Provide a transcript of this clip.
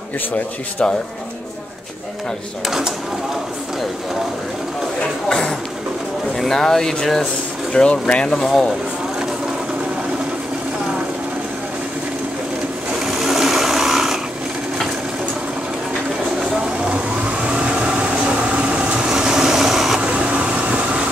Your switch, you start. How do you start? There we go. And now you just drill random holes.